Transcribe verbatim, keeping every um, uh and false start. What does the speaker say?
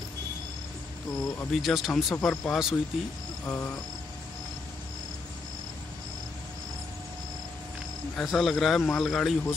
तो अभी जस्ट हमसफ़र पास हुई थी। आ, ऐसा लग रहा है मालगाड़ी हो।